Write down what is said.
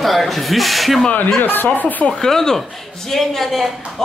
Vixe Maria, só fofocando. Gêmea, né?